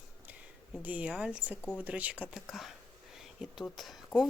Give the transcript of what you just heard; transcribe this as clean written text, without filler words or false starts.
Одіяльце, ковдрочка така. І тут.